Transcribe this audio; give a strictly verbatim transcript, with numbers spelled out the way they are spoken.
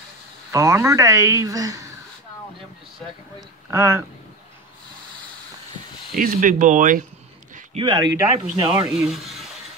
Farmer Dave. All right. He's a big boy. You're out of your diapers now, aren't you?